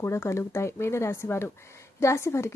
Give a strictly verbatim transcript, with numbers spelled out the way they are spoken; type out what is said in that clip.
కూడా కలుగుతాయి. మీనరాశి వారు రాశి వారికి.